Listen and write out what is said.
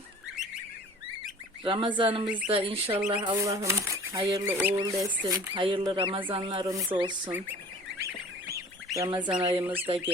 Ramazanımızda inşallah Allah'ım hayırlı uğurlu etsin. Hayırlı Ramazanlarımız olsun. Ramazan ayımız da.